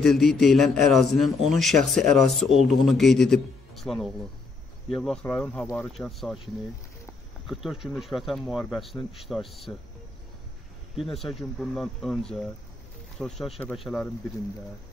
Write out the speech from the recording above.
Edildiyi deyilən ərazinin onun şəxsi ərazisi olduğunu qeyd edib. Aslanoğlu, Yevlax rayon Havarı kənd sakini, 44 günlük Vətən müharibəsinin iştirakçısı. Bir neçə gün bundan öncə sosial şəbəkələrin birində.